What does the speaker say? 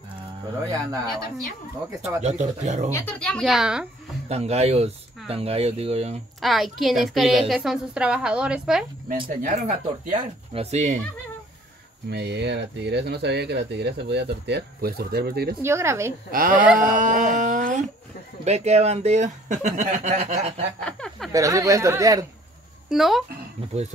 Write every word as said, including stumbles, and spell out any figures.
Ah. Pero ya andaba. Ya torteamos. No, que estaba Ya triste. tortearon. Ya torteamos ya. Ya. Tan gallos, tan gallos, digo yo. Ay, ¿quiénes creen que son sus trabajadores, pues? Me enseñaron a tortear. Así. Me llega la tigresa, no sabía que la tigresa podía tortear. ¿Puedes tortear, por tigresa? Yo grabé. Ah, ve qué bandido. Pero sí puedes tortear. No. No puedes.